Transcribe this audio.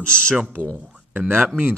Simple, and that means